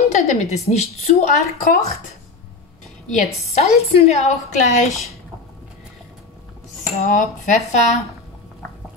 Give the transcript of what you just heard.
Damit es nicht zu arg kocht. Jetzt salzen wir auch gleich. So, Pfeffer.